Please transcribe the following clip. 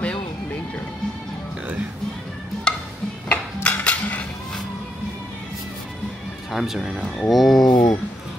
Mayo major. Really? Time's it right now. Oh.